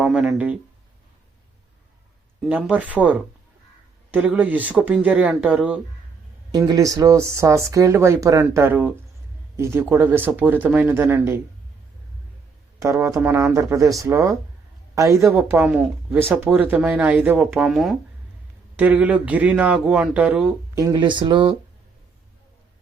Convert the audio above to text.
పామేనండి. Number 4 తెలుగులో ఇసుక పింజరి అంటారు, ఇంగ్లీష్లో సాస్కేల్డ్ వైపర్ అంటారు. ఇది కూడా విషపూరితమైనదేనండి. తర్వాత మన ఆంధ్రప్రదేశ్లో ఐదవ పాము, విషపూరితమైన ఐదవ పాము తెలుగులో గిరినాగు అంటారు, ఇంగ్లీష్లో.